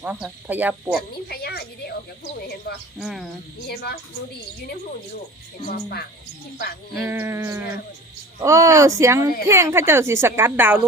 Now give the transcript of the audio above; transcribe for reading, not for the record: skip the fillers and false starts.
อ๋อค่ะพญาปวก มีพญาอยู่ได้ออกจากหูเห็นบ่ อืม นี่เห็นบ่หนูดีอยู่ในหูนี่ลูกเห็นบ่ปากที่ปากนี่ไง อืม โอ้ เสียงเพลงเขาเจ้าสิสกัดดาว